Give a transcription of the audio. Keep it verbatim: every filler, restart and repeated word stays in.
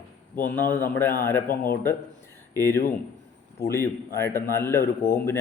അപ്പോൾ ഒന്നാമത് നമ്മുടെ ആ അരപ്പങ്ങോട്ട് എരിവും പുളിയും ആയിട്ട് നല്ലൊരു കോമ്പിനേഷൻ.